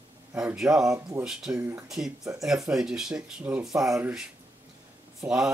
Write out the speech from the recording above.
Our job was to keep the F-86 little fighters flying.